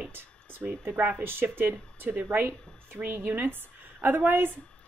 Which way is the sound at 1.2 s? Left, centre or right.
Right.